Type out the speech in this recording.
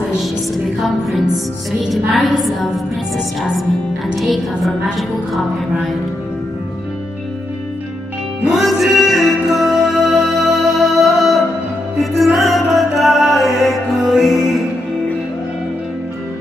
Wish is to become prince so he can marry his love, Princess Jasmine, and take her for a magical carpet ride. मुझको इतना बताए कोई।